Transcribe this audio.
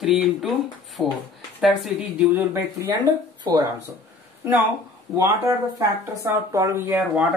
3 into 4. That's it is divisible by 3 and 4 also. Now what are the factors of 12 here? What